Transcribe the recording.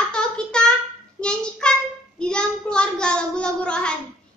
Atau kita nyanyikan di dalam keluarga lagu-lagu rohani.